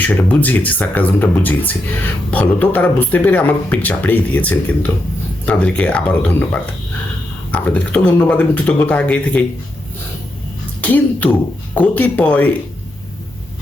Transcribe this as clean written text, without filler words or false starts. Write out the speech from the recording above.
বিষয়টা বুঝিয়েছি, সার্কাজমটা বুঝিয়েছি। ফলত তারা বুঝতে পেরে আমার পিঠ চাপড়েই দিয়েছেন, কিন্তু তাদেরকে আবারও ধন্যবাদ। আপনাদেরকে তো ধন্যবাদ এবং কৃতজ্ঞতা আগে থেকেই। কিন্তু কতিপয়